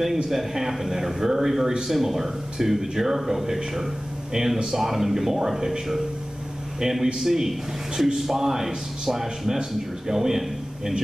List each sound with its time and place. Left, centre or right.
0.3 s speech: centre